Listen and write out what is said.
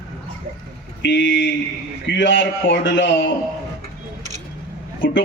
ఈ క్యూఆర్ కోడ్లో కుటుంబ.